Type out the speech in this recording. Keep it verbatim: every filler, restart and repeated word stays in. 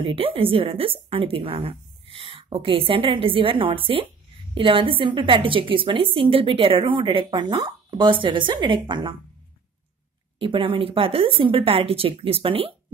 சொல்லிட்டு ரிசீவர் வந்து அனுப்பிடுவாங்க. Okay, sender and receiver not same. இதில் வந்து simple parity check use பண்ணி சிங்கிள் பிட் எரரும் டிடெக்ட் பண்ணலாம், பர்ஸ்ட் எரர்ஸும் டிடெக்ட் பண்ணலாம். இப்போ நம்ம இன்னைக்கு பார்த்தது simple parity check use பண்ணி.